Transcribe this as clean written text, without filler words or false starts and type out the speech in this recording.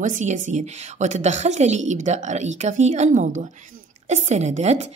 وسياسيا، وتدخلت لإبداء رأيك في الموضوع. السندات.